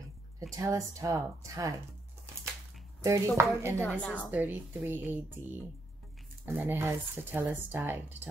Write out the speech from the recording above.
Tetelestai. 33, and then it says 33 AD. And then it has Tetelestai.